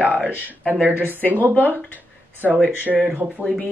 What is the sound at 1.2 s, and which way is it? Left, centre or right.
Speech, left.